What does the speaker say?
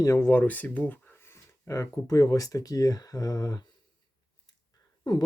У Варусі був, купив ось такі. Ну,